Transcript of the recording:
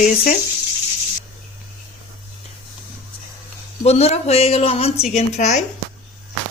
গেছে। বন্ধুরা, হয়ে গেল আমার চিকেন ফ্রাই।